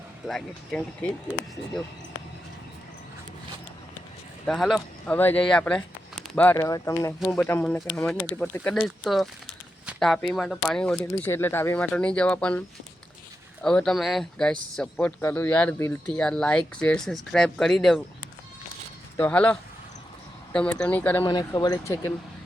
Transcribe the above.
લાગે, કેમ કે ઠીક છે જો. તો હાલો, હવે જઈએ આપણે બહાર. હવે તમને હું બધા મને કંઈ સમજ નથી પડતી. કદાચ તો તાપીમાં તો પાણી વધેલું છે, એટલે તાપીમાં તો નહીં જવા. પણ હવે તમે ગાઈસ સપોર્ટ કરો યાર દિલથી યાર, like, share, subscribe કરી દેવું. તો હાલો, તમે તો નહીં કરે, મને ખબર જ છે કે.